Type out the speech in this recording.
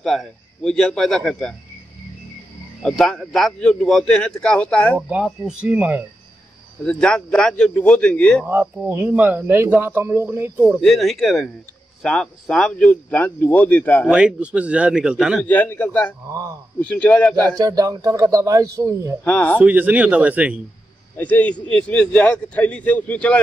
है, वो जहर पैदा करता है। और दांत जो डुबोते हैं तो क्या होता है? वो दांत उसी में है। दांत जो डुबो देंगे। हाँ तो वही में नहीं, दांत हम लोग नहीं तोड़ते। ये नहीं कह रहे हैं, सांप जो दांत डुबो देता है वही उसमें से जहर निकलता है ना, जहर निकलता है। हाँ, उसमें चला जाता है। जैसे डॉक्टर का दवाई सुई है। हाँ, सुई जैसे नहीं होता वैसे ही, ऐसे इसमें जहर की थैली से उसमें चला।